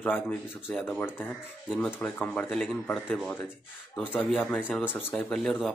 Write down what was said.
रात में भी सबसे ज़्यादा बढ़ते हैं, दिन में थोड़े कम बढ़ते हैं, लेकिन बढ़ते बहुत है जी। दोस्तों अभी आप मेरे चैनल को सब्सक्राइब कर ले और तो।